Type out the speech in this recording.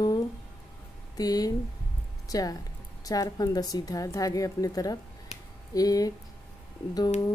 2 3 4, 4 फंदा सीधा, धागे अपने तरफ, 1 2।